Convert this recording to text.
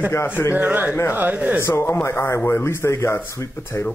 Guys sitting here right now. Oh, it is. So I'm like, all right, well, at least they got sweet potato.